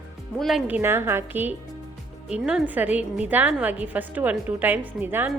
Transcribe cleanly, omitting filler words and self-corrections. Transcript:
ಮೂಲಂಗಿನ ಹಾಕಿ ಇನ್ನೊಂದು ಸರಿ ನಿಧಾನವಾಗಿ ಫಸ್ಟು 1-2 ಟೈಮ್ಸ್ ನಿಧಾನ.